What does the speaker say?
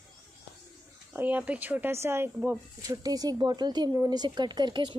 और यहाँ पे एक छोटी सी एक बॉटल थी, हम लोगों ने इसे कट करके उसमें।